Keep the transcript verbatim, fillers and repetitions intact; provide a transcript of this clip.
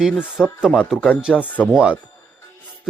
तीन सप्तमातृकांच्या समूहात.